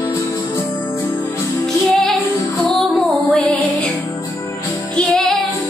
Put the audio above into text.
¿Quién como él? ¿Quién?